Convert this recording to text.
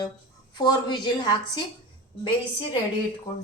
4 vigil ಹಾಕಿಸಿ ಬೇಯಿಸಿ ready ಇಟ್ಕೊಂಡು.